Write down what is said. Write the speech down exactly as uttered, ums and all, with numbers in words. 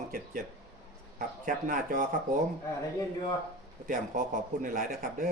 เจ็ดเจ็ด ครับแคปหน้าจอครับผม เออได้ยินอยู่ เตรียมขอขอบคุณในหลายๆนะครับเด้อ